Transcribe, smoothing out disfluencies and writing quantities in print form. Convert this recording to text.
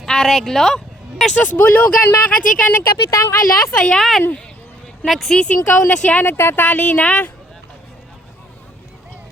Areglo versus Bulugan, mga kachika, nagkapitang alas. Ayan. Nagsisingkaw na siya, nagtatali na.